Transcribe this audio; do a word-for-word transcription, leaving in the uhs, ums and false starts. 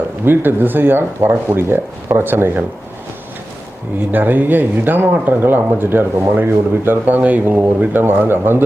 வீட்டு திசையால் வரக்கூடிய பிரச்சனைகள், நிறைய இடமாற்றங்கள் அமைஞ்சிட்டே இருக்கும். மனைவி ஒரு வீட்டில் இருப்பாங்க, இவங்க ஒரு வீட்டில் வந்து.